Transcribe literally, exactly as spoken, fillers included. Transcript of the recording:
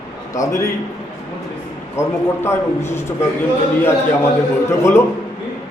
তাদেরই কর্মকর্তা এবং বিশিষ্ট কয়েকজনকে নিয়ে আজকে আমাদের বৈঠক হলো।